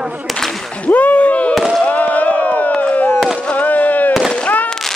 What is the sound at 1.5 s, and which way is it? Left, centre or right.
Speech, centre.